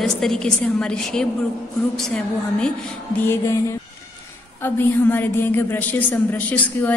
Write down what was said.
10 तरीके से हमारे शेप ग्रुप्स हैं वो हमें दिए गए हैं। अब ये हमारे दिए गए ब्रशेस, हम ब्रशेस के।